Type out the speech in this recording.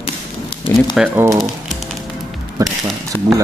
Ini PO berapa? Sebulan.